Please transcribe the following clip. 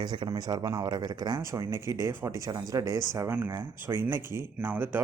Academy சார்பாக நான் வரவேற்கிறேன். ஸோ இன்றைக்கி டே 40 சேலஞ்சில் டே 7ங்க. ஸோ இன்றைக்கி நான் வந்து தேர்ட்